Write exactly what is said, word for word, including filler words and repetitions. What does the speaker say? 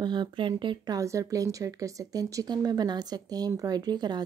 Printed trouser, plain shirt कर सकते हैं, चिकन में बना सकते हैं, एम्ब्रॉयडरी करा।